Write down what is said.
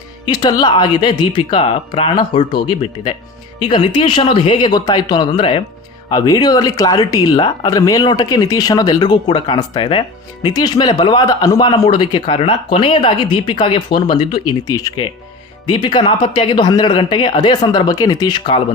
ಇಷ್ಟೆಲ್ಲ ಆಗಿದೆ, ದೀಪಿಕಾ ಪ್ರಾಣ ಹೊರಟೋಗಿ ಬಿಟ್ಟಿದೆ. ಈಗ ನಿತೀಶ್ ಅನ್ನೋದು ಹೇಗೆ ಗೊತ್ತಾಯಿತು ಅನ್ನೋದಂದ್ರೆ, ಆ ವಿಡಿಯೋದಲ್ಲಿ ಕ್ಲಾರಿಟಿ ಇಲ್ಲ, ಆದರೆ ಮೇಲ್ನೋಟಕ್ಕೆ ನಿತೀಶ್ ಅನ್ನೋದು ಎಲ್ರಿಗೂ ಕೂಡ ಕಾಣಿಸ್ತಾ ಇದೆ. ನಿತೀಶ್ ಮೇಲೆ ಬಲವಾದ ಅನುಮಾನ ಮೂಡೋದಕ್ಕೆ ಕಾರಣ, ಕೊನೆಯದಾಗಿ ದೀಪಿಕಾಗೆ ಫೋನ್ ಬಂದಿದ್ದು ಈ ನಿತೀಶ್ಗೆ. ದೀಪಿಕಾ ನಾಪತ್ತೆಯಾಗಿದ್ದು 12 ಗಂಟೆಗೆ, ಅದೇ ಸಂದರ್ಭಕ್ಕೆ ನಿತೀಶ್ ಕಾಲ್.